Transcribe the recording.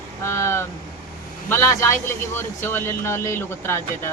मला असं ऐकलं की बुवा रिक्षावाल्यांना लई लोक त्रास देतात.